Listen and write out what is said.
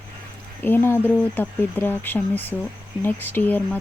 ಏನಾದರೂ ತಪ್ಪಿದ್ರೆ ಕ್ಷಮಿಸು. Next year.